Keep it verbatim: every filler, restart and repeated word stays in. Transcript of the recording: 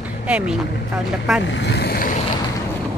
Eh, minggu, tahun depan.